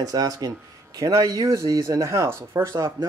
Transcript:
It's asking, can I use these in the house? Well, first off, no.